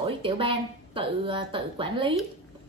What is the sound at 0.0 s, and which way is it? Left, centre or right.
A woman's voice, centre.